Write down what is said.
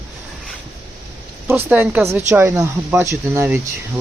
Простенька, звичайна, от бачите, навіть.